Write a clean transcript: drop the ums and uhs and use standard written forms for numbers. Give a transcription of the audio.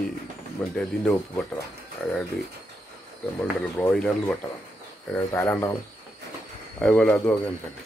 മറ്റേ ഇതിന്റെ ഒപ്പ് പെട്ടതാണ്. അതായത് നമ്മളുണ്ടല്ലോ ബ്രോയിലറിൽ പെട്ടതാണ്. അതായത് താലാണ്ടാണ്. അതുപോലെ അതും അങ്ങനെ തന്നെ.